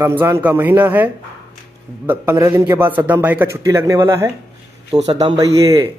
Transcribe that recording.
रमज़ान का महीना है, 15 दिन के बाद सद्दाम भाई का छुट्टी लगने वाला है। तो सद्दाम भाई ये